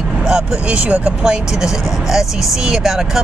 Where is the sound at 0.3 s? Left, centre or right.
Centre.